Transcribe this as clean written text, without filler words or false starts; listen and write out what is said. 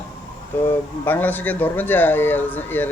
তো বাংলাদেশকে ধরবেন যে এর।